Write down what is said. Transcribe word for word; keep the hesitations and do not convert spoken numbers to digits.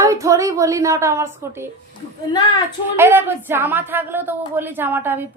আমি থোড়ি বলি না ওটা আমার স্কুটি। না, চল। এই দেখো, জামা থাকলেও তবু বলি জামাটা আমি।